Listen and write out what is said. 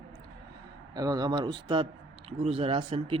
এবং আমার উস্তাদ গুরু যারা আছেন, পীর।